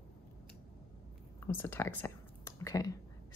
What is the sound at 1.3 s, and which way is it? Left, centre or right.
A woman's voice, centre.